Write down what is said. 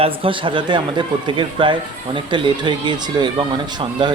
Class ঘর সাজাতে আমাদের প্রত্যেকের প্রায় অনেকটা লেট হয়ে গিয়েছিল এবং অনেক সন্ধ্যা।